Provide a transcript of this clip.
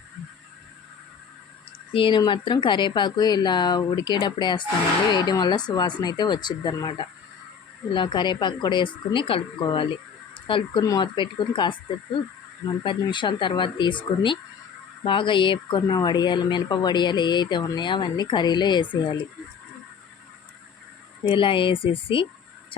నేను మాత్రం కరివేపాకు ఇలా ఉడికేటప్పుడు వేస్తానండి. వేయడం వల్ల సువాసన అయితే వచ్చిద్ది అనమాట. ఇలా కరివేపాకు కూడా వేసుకుని కలుపుకోవాలి. కలుపుకుని మూత పెట్టుకుని కాసేపు 10 నిమిషాల తర్వాత తీసుకుని బాగా వేపుకున్న వడియాలు, మినప వడియాలు ఏవైతే ఉన్నాయో అవన్నీ కర్రీలో వేసేయాలి. ఇలా వేసేసి.